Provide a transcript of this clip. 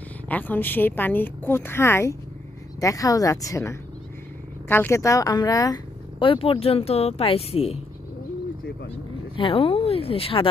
এখন সেই পানি কোথায় দেখাও যাচ্ছে না। কালকে তাও আমরা ওই পর্যন্ত পাইছি। হ্যাঁ, ওই যে সাদা।